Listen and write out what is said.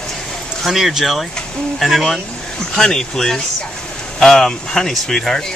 Honey or jelly? Anyone? Honey, please. Honey, sweetheart.